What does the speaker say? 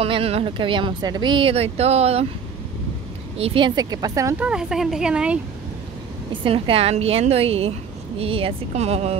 Comiéndonos lo que habíamos servido y todo. Y fíjense que pasaron toda esa gente que ahí. Y se nos quedaban viendo y así como.